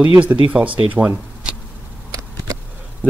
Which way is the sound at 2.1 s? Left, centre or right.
Right.